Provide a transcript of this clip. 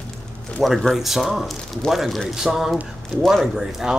What a great song. What a great song. What a great album.